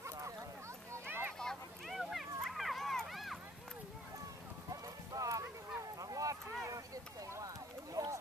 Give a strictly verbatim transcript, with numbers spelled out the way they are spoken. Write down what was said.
Stop. I'm watching you. He didn't say why.